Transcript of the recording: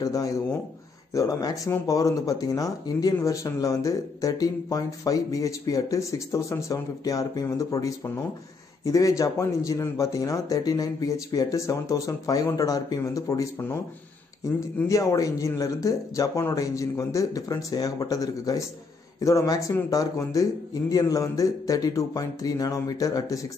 தான் இதுவும். இதோட மேக்ஸிமம் பவர் வந்து பார்த்தீங்கன்னா இந்தியன் வெர்ஷனில் வந்து 13.5 bhp at 6750 RPM வந்து ப்ரொடியூஸ் பண்ணும். இதுவே ஜப்பான் இன்ஜின்னு பார்த்தீங்கன்னா 39 bhp at 7500 RPM வந்து ப்ரொடியூஸ் பண்ணும். இந்தியாவோட இன்ஜின்லேருந்து ஜப்பானோட இன்ஜினுக்கு வந்து டிஃப்ரென்ஸ் ஏகப்பட்டது இருக்குது கைஸ். இதோட மேக்ஸிமம் டார்க் வந்து இந்தியனில் வந்து 32.3 nanometer at 6.